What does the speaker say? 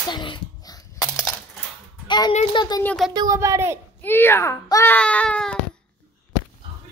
And there's nothing you can do about it. Yeah. Ah!